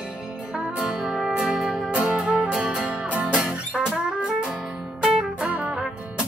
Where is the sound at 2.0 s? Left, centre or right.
Right.